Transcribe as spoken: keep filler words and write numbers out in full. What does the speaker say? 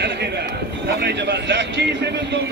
なかいは侍ジャパンラッキーセブンの。